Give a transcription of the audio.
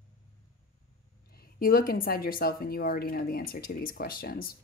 You look inside yourself and you already know the answer to these questions.